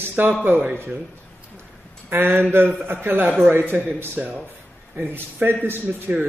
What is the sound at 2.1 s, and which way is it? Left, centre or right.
A man's voice, right.